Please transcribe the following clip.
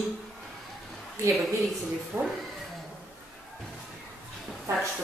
Глеба, бери телефон. Так что.